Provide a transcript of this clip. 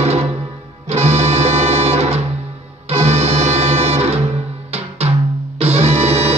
(no speech)